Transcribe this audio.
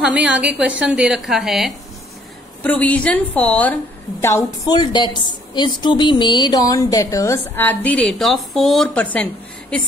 हमें आगे question दे रखा है, provision for doubtful debts is to be made on debtors at the rate of 4%।